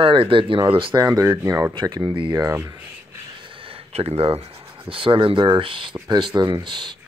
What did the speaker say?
I did, you know, the standard, you know, checking the cylinders, the pistons.